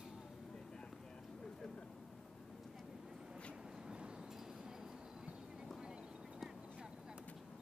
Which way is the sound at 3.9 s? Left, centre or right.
Centre.